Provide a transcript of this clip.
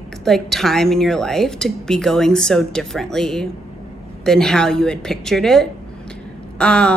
Like time in your life to be going so differently than how you had pictured it.